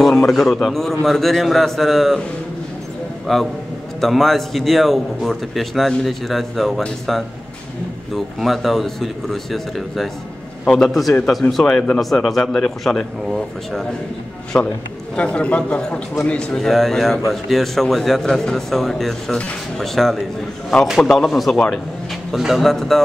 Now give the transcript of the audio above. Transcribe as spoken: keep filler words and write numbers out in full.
نور ملګرو ته؟ نور ملګري هم را سره او په تماس کې دي او ورته پیشنهاد مې دی چې راسي د افغانستان د حکومت او د سولې پروسې سره یو ځای شي. او د ته چې تسلیم شوی د نصر رضایت لري، خوشاله؟ و خوشاله. خوشاله. تا سره بد برخورد خو به نه وي شوی؟ یا یا بس ډېر ښه وضعیت را سره شوی، ډېر ښه خوشاله یم. او خپل دولت نه څه غواړي؟ خپل دولت دا.